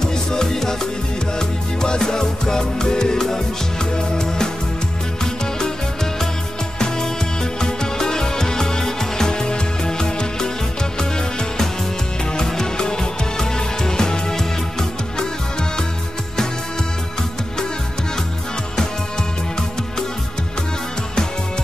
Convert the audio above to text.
Mwiso rihafili haridiwaza ukambe na mshiya.